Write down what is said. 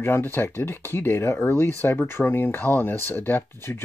Detected. Key data. Early Cybertronian colonists adapted to